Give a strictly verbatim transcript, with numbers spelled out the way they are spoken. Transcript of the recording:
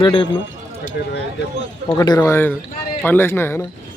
Rate చెప్పిన? ఒకటి ఇరవై ఐదు. పనులు వేసినాయా?